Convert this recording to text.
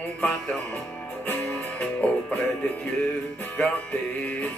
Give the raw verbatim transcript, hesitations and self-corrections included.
Combattant, auprès de Dieu, gardez.